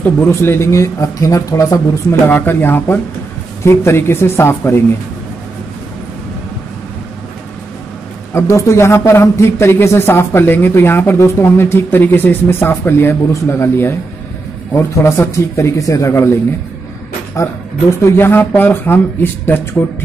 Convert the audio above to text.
तो बुरुश ले लेंगे और थिनर थोड़ा सा बुरुश में लगाकर यहाँ पर ठीक तरीके से साफ करेंगे। अब दोस्तों यहाँ पर हम ठीक तरीके से साफ कर लेंगे। तो यहाँ पर दोस्तों हमने ठीक तरीके से इसमें साफ कर लिया है, बुरुश लगा लिया है और थोड़ा सा ठीक तरीके से रगड़ लेंगे। और दोस्तों यहाँ पर हम इस टच को